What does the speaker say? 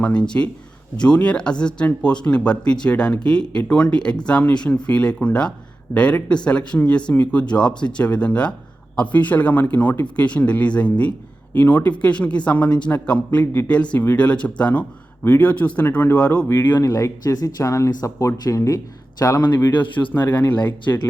సంబంధించి junior assistant పోస్టుల్ని భర్తీ చేయడానికి ఎటువంటి ఎగ్జామినేషన్ ఫీ లేకుండా డైరెక్ట్ సెలక్షన్ చేసి మీకు జాబ్స్ ఇచ్చే విధంగా అఫీషియల్గా మనకి నోటిఫికేషన్ రిలీజ్ అయింది. ఈ నోటిఫికేషన్కి సంబంధించిన కంప్లీట్ డీటెయిల్స్ ఈ వీడియోలో చెప్తాను. వీడియో చూస్తున్నటువంటి వారు వీడియోని లైక్ చేసి ఛానల్ని సపోర్ట్ చేయండి. చాలామంది వీడియోస్ చూస్తున్నారు కానీ లైక్ చేయట్లేదు.